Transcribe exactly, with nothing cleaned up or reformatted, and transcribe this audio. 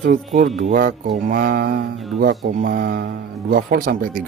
Terukur dua koma dua koma dua volt sampai tiga.